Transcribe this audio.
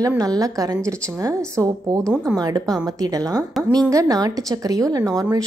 வெல்லம் நல்லா கரைஞ்சிருச்சுங்க. ஸோ போதும், நம்ம அடுப்பை அமர்த்திடலாம். நீங்கள் நாட்டு சர்க்கரையோ இல்லை நார்மல்